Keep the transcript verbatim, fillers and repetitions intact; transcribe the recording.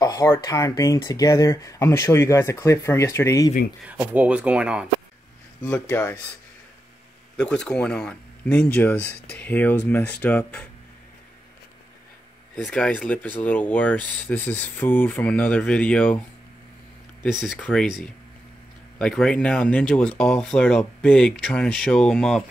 A hard time being together. I'm gonna show you guys a clip from yesterday evening of what was going on. Look guys, look what's going on. Ninja's tail's messed up. This guy's lip is a little worse. This is food from another video. This is crazy. Like right now, Ninja was all flared up big, trying to show him up.